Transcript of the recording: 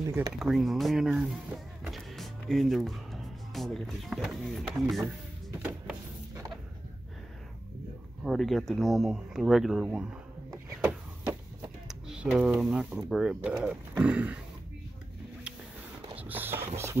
They got the Green Lantern in the, oh, they got this Batman here. Already got the regular one. So I'm not gonna grab that. So